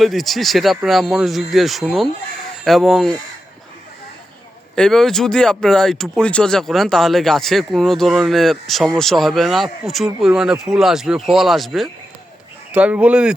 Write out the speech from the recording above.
দিচ্ছি, সেটা আপনারা মনোযোগ দিয়ে শুনুন এবং এইভাবে যদি আপনারা একটু পরিচর্যা করেন তাহলে গাছে কোনো ধরনের সমস্যা হবে না, প্রচুর পরিমাণে ফুল আসবে, ফল আসবে। তো আমি বলে দিচ্ছি।